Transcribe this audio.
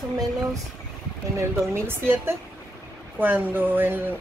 O menos en el 2007, cuando en